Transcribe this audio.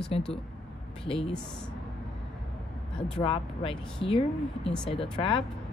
Just going to place a drop right here inside the trap.